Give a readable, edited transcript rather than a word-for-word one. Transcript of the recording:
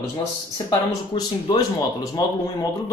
Nós separamos o curso em dois módulos, módulo 1 e módulo